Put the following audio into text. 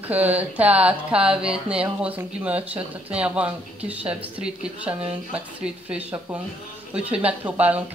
Teát, kávét, néha hozunk gyümölcsöt, tehát néha van kisebb street kitchenünk, meg street free shopunk, úgyhogy megpróbálunk.